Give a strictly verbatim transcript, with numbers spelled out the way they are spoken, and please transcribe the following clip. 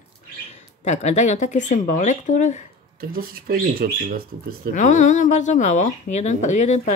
Tak, a dają takie symbole, których... Tak dosyć pojedynczo teraz tu występują. No, no, no bardzo mało. Jeden, Mhm. jeden.